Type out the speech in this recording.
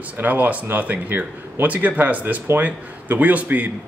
And I lost nothing here. Once you get past this point, the wheel speed